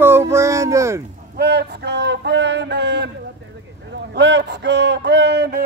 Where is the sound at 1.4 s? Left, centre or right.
Right.